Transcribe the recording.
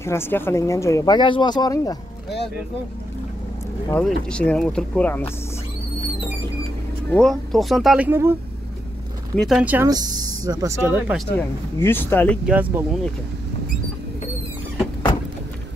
Kraska qilingan joyi yo'q. Bagajni bosib yuboringda. Hozir ichini ham o'tirib ko'ramiz. O 90 talikmi bu? Metanchamiz zapaskalar почти yangi. 100 talik gaz ballon ekan.